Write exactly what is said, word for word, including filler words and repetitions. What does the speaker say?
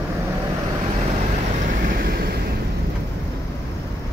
(no speech)